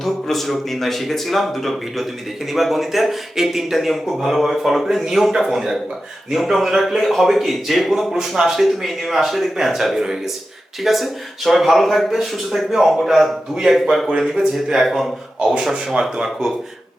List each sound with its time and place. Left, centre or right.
0.0 s a man's voice: centre
15.4 s speech: right
16.0 s speech: centre